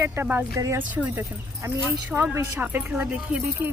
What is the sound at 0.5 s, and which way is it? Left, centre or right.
Speech, right.